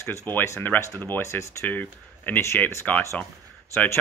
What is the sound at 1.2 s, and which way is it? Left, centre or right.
Speech, left.